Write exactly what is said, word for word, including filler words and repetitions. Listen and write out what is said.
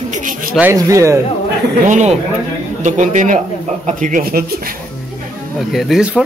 Rice beer. No, no. The container. Okay, this is for.